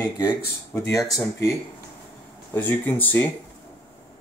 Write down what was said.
Gigs with the XMP. As you can see.